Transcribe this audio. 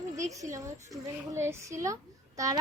আমি দেখছিলাম স্টুডেন্টগুলো এসেছিল, তারা।